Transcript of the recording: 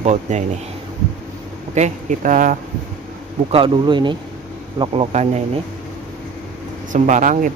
Bautnya ini. Oke, kita buka dulu ini lok-lokannya ini. Sembarang.